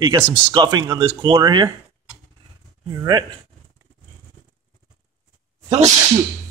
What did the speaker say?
You got some scuffing on this corner here. All right.